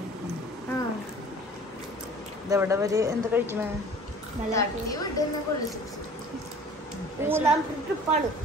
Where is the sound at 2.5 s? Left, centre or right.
Centre.